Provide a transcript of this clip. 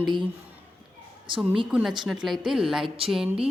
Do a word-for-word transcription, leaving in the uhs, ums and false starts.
So మీకు నచ్చినట్లయితే like చేయండి.